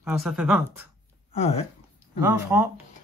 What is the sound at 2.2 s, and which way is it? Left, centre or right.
Speech, centre.